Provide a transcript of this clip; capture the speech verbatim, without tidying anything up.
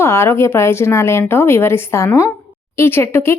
ఆరోగ్య ప్రయోజనాలు ఏంటో వివరిస్తాను. ఈ చెట్టుకి.